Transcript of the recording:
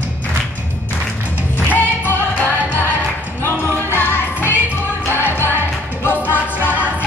Hey boy, bye bye, no more lies. Hey boy, bye bye, we both have tried.